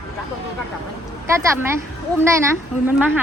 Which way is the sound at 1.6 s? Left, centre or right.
Centre.